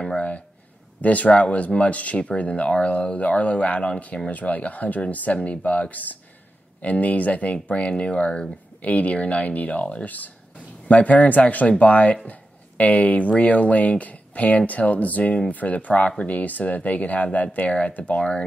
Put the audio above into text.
This route was much cheaper than the Arlo. The Arlo add-on cameras were like 170 bucks, and these, I think, brand new are $80 or $90. My parents actually bought a Reolink pan tilt zoom for the property so that they could have that there at the barn.